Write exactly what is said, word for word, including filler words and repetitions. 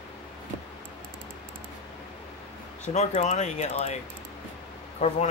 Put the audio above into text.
So North Carolina, you get like Carvana.